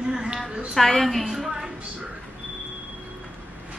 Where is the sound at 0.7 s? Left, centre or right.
Centre.